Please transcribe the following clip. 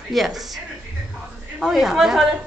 Yes. Oh, yeah. Come on, Tana.